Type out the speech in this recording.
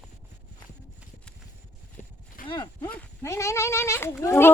ไหนไหนไหนไหนไหน โอ้โห